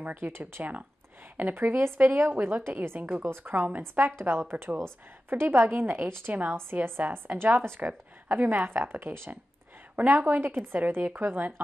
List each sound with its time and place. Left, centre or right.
0.0 s speech: right